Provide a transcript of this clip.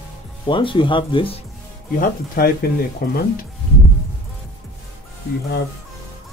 Once you have this, you have to type in a command. You have.